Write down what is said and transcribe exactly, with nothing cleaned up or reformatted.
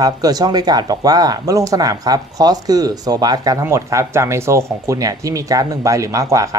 ครับเกิดช่อง rear guard บอกว่าเมื่อลงสนามครับ cost คือ soul blast การ์ดทั้งหมดครับจากใน soul ของคุณเนี่ยที่มีการ์ดหนึ่งใบหรือมากกว่าครับ